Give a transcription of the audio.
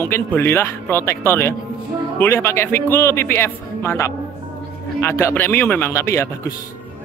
Mungkin belilah protektor ya. Boleh pakai Vikul PPF, mantap. Agak premium memang, tapi ya bagus.